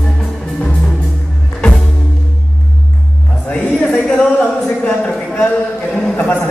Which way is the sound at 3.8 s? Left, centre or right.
Centre.